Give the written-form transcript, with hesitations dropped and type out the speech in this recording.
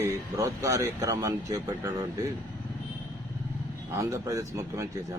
బృహత్ కార్యక్రమాన్ని చేపట్టినటువంటి ఆంధ్రప్రదేశ్ ముఖ్యమంత్రి.